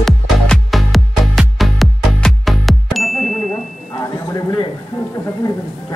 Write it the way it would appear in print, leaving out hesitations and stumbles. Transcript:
Sapu je boleh bos. Ah, dengan boleh-boleh. Sapu je.